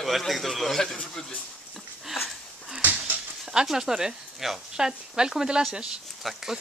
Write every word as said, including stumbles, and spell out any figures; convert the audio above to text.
Þú ert ekkert rosalega fyndinn. Agnar Snorri, Já, sæll, velkominn til landsins. Takk. Og.